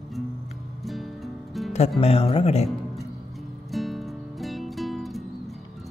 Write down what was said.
Thạch màu rất là đẹp.